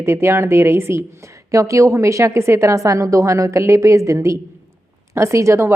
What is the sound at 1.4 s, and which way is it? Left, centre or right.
A woman's voice, right.